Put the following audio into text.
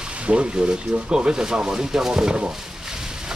无兴趣就收。阁有欲食啥无？恁点我卖好无？